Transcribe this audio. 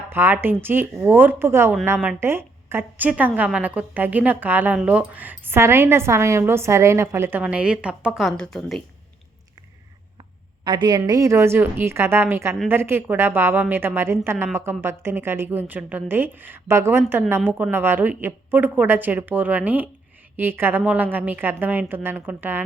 పాటించి ఓర్పుగా ఉన్నామంటే ఖచ్చితంగా మనకు తగిన కాలంలో సరైన సమయంలో సరైన ఫలితం అనేది తప్పక అందుతుంది. అది అండి ఈరోజు ఈ కథ. మీకు అందరికీ కూడా బాబా మీద మరింత నమ్మకం, భక్తిని కలిగి ఉంచుంటుంది. భగవంతుని నమ్ముకున్న వారు ఎప్పుడు కూడా చెడిపోరు అని ఈ కథ మూలంగా మీకు అర్థమై ఉంటుంది అనుకుంటున్నాను.